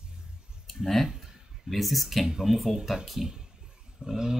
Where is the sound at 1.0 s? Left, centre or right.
Centre.